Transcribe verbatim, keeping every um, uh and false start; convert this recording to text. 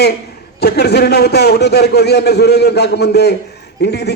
చక్కటి చిరునవ్వుతో ఒకటో తారీఖు ఉదయాన్నే సూర్యోదయం కాకముందే ఇంటికి.